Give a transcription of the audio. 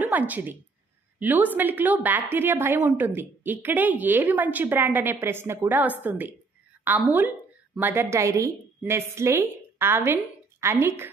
మంచిది. Loose మిల్క్లో bacteria భయం ఉంటుంది. ఇక్కడే ఏవి మంచి బ్రాండ్ అనే ప్రశ్న కూడా వస్తుంది. Amul, Mother Dairy, Nestle, Aavin, Anik.